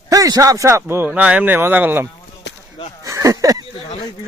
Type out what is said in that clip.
এই সাপ সাপ, ও না, এমনি মজা করলাম।